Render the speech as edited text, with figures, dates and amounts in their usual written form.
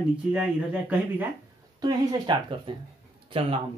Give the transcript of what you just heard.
नीचे जाए, इधर जाए, कहीं भी जाए, तो यहीं से स्टार्ट करते हैं चलना हम।